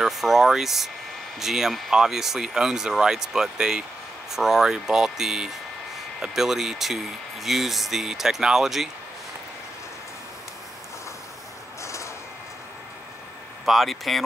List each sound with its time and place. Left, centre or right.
0.0 s speech: centre
11.8 s a sound: left
13.7 s speech: centre